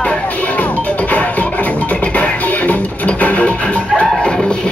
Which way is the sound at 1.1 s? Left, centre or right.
Left.